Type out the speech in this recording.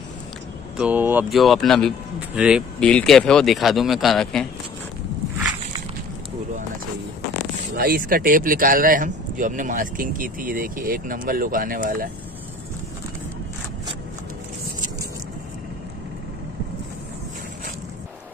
तो अब जो अपना व्हील कैप है वो दिखा दूं मैं कहाँ रखें, पूरा आना चाहिए भाई। इसका टेप निकाल रहे हैं हम, जो हमने मास्किंग की थी। ये देखिए एक नंबर लुक आने वाला है।